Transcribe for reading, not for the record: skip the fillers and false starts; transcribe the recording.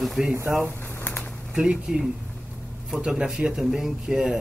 B e tal. Clique Fotografia também, que é.